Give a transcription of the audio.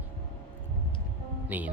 นี่